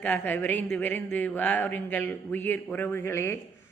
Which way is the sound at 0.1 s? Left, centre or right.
Left.